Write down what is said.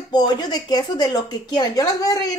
Pollo, de queso, de lo que quieran. Yo las voy a rellenar.